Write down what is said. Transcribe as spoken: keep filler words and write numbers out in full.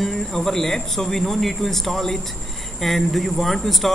Our lab, so we no need to install it. And do you want to install?